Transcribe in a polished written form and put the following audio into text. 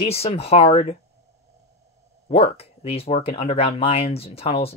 See some hard work. These work in underground mines and tunnels.